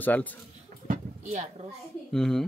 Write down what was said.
Salsa. Y arroz.